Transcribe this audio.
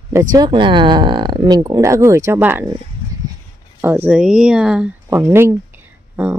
Đợt trước là mình cũng đã gửi cho bạn ở dưới Quảng Ninh.